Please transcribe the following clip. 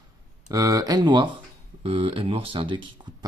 Aile Noire. Aile Noire, c'est un deck qui coûte pas.